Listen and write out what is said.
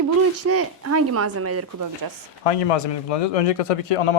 Bunun içine hangi malzemeleri kullanacağız? Hangi malzemeleri kullanacağız? Öncelikle tabii ki ana